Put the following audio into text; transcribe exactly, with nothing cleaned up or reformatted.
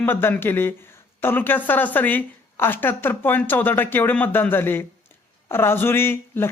मतदान केले. तालुक्यात सरासरी अठ्ठ्याहत्तर पॉईंट चौदा टक्के एवढे मतदान झाले. राजुरी.